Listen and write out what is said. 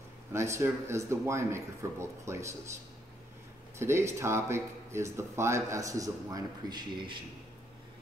And I serve as the winemaker for both places. Today's topic is the 5 S's of wine appreciation.